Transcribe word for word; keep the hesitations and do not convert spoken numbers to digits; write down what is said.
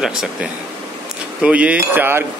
रख सकते हैं। तो ये चार।